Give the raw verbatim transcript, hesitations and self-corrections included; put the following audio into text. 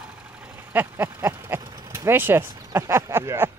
Vicious. Yeah.